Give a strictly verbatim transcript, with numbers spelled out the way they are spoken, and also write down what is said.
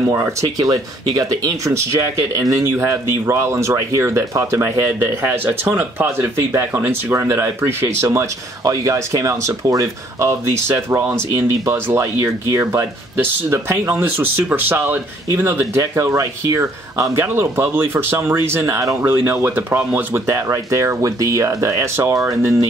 More articulate. You got the entrance jacket, and then you have the Rollins right here that popped in my head that has a ton of positive feedback on Instagram that I appreciate so much. All you guys came out and supportive of the Seth Rollins in the Buzz Lightyear gear, but the, the paint on this was super solid, even though the deco right here um, got a little bubbly for some reason. I don't really know what the problem was with that right there with the, uh, the S R and then the